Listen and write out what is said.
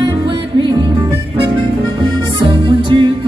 Someone to.